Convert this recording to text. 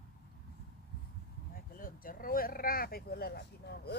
ไม้ก็เริ่มจะโรยราไปเบิดแล้วล่ะพี่น้องเอ้ย